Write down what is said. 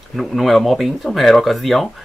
Não é o momento, não era a ocasião.